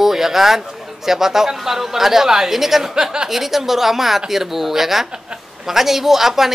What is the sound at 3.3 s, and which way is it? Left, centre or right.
A man's voice, centre.